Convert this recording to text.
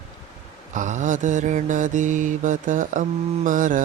ఆదరణ దేవత అమ్మరా.